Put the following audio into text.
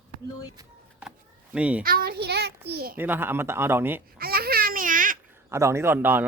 นี่ เอาทีละกี่ นี่เราเอามาเอาดอกนี้ อันละ5ไหมนะ เอาดอกนี้ก่อนดอก